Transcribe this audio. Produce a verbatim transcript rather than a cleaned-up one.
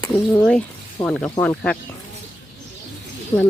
เอ้ยฮ้อนกับฮ้อนคัก